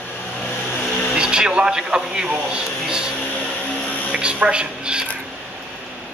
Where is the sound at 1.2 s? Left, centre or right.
Centre.